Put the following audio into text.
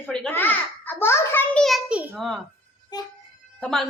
થોડીક હતી ને? હા, બહુ ઠંડી હતી. હા, ધમાલ.